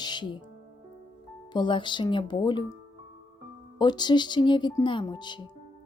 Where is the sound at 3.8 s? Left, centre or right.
Centre.